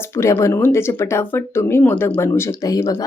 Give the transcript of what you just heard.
पुऱ्या बनवून त्याचे पटापट तुम्ही मोदक बनवू शकता. हे बघा.